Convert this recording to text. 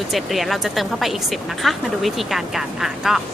7 เหรียญเราจะเติมเข้าไปอีก 10 นะคะ มาดูวิธีการกันอ่ะก็